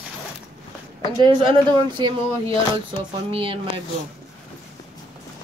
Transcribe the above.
And there is another one same over here also for me and my bro.